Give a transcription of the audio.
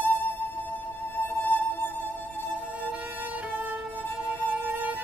(no speech)